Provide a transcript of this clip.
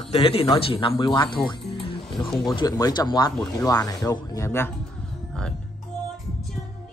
Thực tế thì nó chỉ 50W thôi, nó không có chuyện mấy trăm watt một cái loa này đâu anh em nhé. Đấy.